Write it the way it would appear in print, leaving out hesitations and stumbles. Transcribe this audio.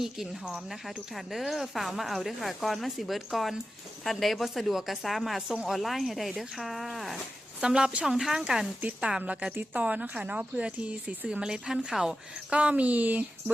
มีกลิ่นหอมนะคะ ทุกท่านเด้อฝากมาเอาเด้อค่ะก่อนมันสิเบิดก่อนท่านใดบ่สะดวกก็สามารถส่งออนไลน์ให้ได้เด้อค่ะ สำหรับช่องทางการติดตามและก็ติดต่อเนาะค่ะเนาะเพื่อที่สิซื้อเมล็ดพันธุ์เขาก็มี